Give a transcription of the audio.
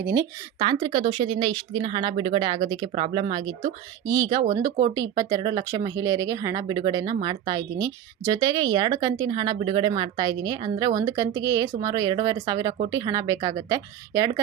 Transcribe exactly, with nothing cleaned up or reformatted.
ಇದ್ದೀನಿ. ತಾಂತ್ರಿಕ ದೋಷದಿಂದ ಇಷ್ಟು ದಿನ ಹಣ ಬಿಡುಗಡೆ ಆಗೋದಕ್ಕೆ ಪ್ರಾಬ್ಲಮ್ ಆಗಿತ್ತು. ಈಗ ಒಂದು ಕೋಟಿ ಇಪ್ಪತ್ತೆರಡು ಲಕ್ಷ ಮಹಿಳೆಯರಿಗೆ ಹಣ ಬಿಡುಗಡೆನ ಮಾಡ್ತಾ ಇದ್ದೀನಿ. ಜೊತೆಗೆ ಎರಡು ಕಂತಿನ ಹಣ ಬಿಡುಗಡೆ ಮಾಡ್ತಾ ಇದ್ದೀನಿ. ಅಂದರೆ ಒಂದು ಕಂತಿಗೆ ಸುಮಾರು ಎರಡೂವರೆ ಸಾವಿರ ಕೋಟಿ ಹಣ ಬೇಕಾಗುತ್ತೆ. ಎರಡು.